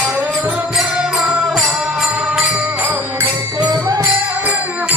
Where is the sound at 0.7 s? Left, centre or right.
Centre.